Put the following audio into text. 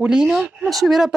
Julino no se hubiera.